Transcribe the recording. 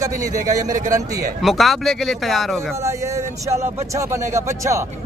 कभी नहीं देगा, ये मेरी गारंटी है। मुकाबले के लिए तैयार होगा। ये इंशाल्लाह बच्चा बनेगा, बच्चा।